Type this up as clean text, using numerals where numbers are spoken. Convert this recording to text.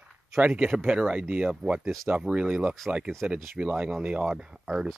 Try to get a better idea of what this stuff really looks like instead of just relying on the odd artist.